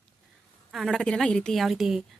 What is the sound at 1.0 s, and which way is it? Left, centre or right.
Speech, centre.